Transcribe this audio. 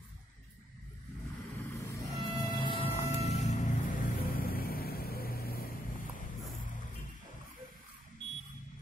(no speech)